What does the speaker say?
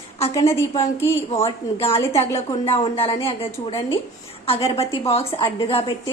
అఖండ దీపంకి గాలి తగలకుండా ఉండాలని అక్కడ చూడండి అగరబత్తి బాక్స్ అడ్డుగా పెట్టి.